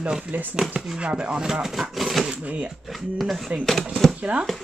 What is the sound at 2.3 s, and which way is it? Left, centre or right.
Speech, right.